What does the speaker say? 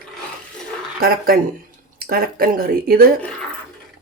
കലക്കൻ കറി. ഇത്.